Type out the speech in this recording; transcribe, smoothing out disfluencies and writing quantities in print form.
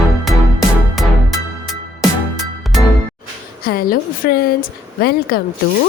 Hello friends, welcome to